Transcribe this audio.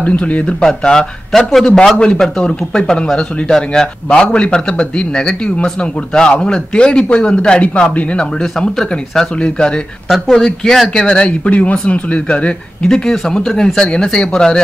அப்படின்னு சொல்லி எதிர்பார்த்தா தற்போது பாகுபலி படத்தை ஒரு குப்பை படம் வர சொல்லிட்டாருங்க. பாகுபலி படத்தை பத்தி நெகட்டிவ் விமர்சனம் கொடுத்தா அவங்கள தேடி போய் வந்துட்டு அடிப்பான் அப்படின்னு நம்மளுடைய சமுத்திரக்கனி சார் சொல்லியிருக்காரு. தற்போது KRK வேற இப்படி விமர்சனம் சொல்லியிருக்காரு. இதுக்கு சமுத்திரக்கனி சார் என்ன செய்ய போறாரு?